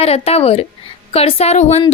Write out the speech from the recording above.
रथावर कळसारोहण.